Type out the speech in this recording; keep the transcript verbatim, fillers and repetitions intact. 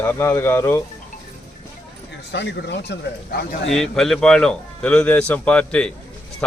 హర్నాథ్ గారు ఈ పల్లిపాళెం తెలుగుదేశం పార్టీ.